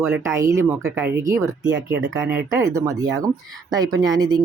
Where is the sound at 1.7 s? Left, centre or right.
Right.